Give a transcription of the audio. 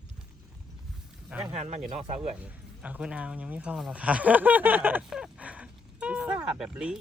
ยังหันมันอยู่เนอกสาวเอื้อยนี่ เอาคุณเอายังไม่พอหรอคะ อุตส่าห์แบบลี